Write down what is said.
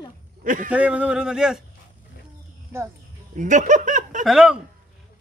Usted dígame el número 1 al 10. 2. 2. Pelón.